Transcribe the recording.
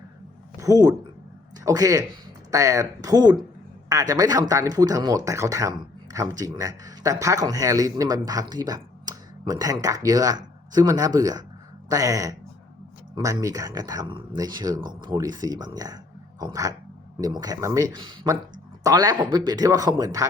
พูด โอเค แต่พูดอาจจะไม่ทำตามที่พูดทั้งหมด แต่เขาทำจริงนะ แต่พรรคของแฮร์ริสเนี่ยมันเป็นพรรคที่แบบ เหมือนแทงกักเยอะอะซึ่งมันน่าเบื่อ แต่ มันมีการกระทำในเชิงของ policy บางอย่างของพรรคเดโมแครตมันไม่มันตอนแรกผมไปเปรียบเทียบว่าเขาเหมือนพรรค